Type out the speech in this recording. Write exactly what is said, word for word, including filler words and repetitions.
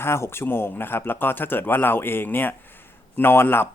ห้าถึงหก ชั่วโมงนะครับ แล้วก็ถ้าเกิดว่าเราเองเนี่ย นอนหลับ